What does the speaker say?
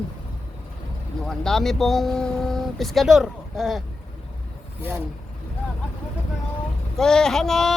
No, ang dami pong pescador. Yan. Kaya hanga.